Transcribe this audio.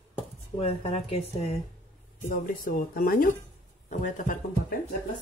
Voy a dejar a que se doble su tamaño. La voy a tapar con papel.